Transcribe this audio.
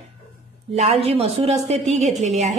लाल जी मसूर असते ती घेतलेली आहे.